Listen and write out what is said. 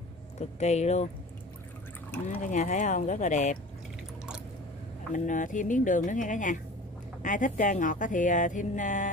Cực kỳ luôn. Đó, cả nhà thấy không, rất là đẹp. Mình thêm miếng đường nữa nha cả nhà. Ai thích ngọt thì thêm.